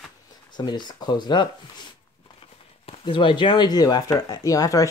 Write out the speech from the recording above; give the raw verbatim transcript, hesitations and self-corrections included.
So let me just close it up. This is what I generally do after, you know, after I